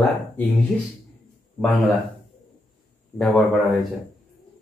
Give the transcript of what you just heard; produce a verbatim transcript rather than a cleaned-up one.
English, Bangla ব্যবহার করা হয়েছে।